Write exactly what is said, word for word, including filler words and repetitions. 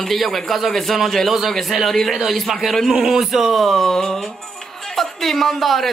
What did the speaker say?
Io quel coso che sono geloso, che se lo rivedo gli spaccherò il muso. Fatti mandare.